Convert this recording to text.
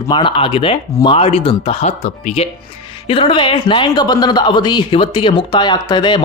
ನಿರ್ಮಾಣ ಆಗಿದೆ ಮಾಡಿದಂತಹ ತಪ್ಪಿಗೆ. ಇದರ ನಡುವೆ ನ್ಯಾಯಾಂಗ ಬಂಧನದ ಅವಧಿ ಇವತ್ತಿಗೆ ಮುಕ್ತಾಯ ಆಗ್ತಾ ಇದೆ.